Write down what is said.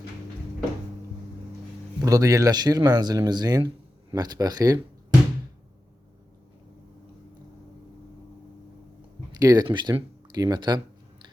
Burada da yerləşir mənzilimizin mətbəxi. Qeyd etmişdim qiymətə.